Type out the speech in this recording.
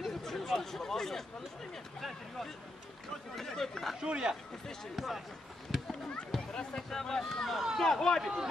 Шур'я! Обі!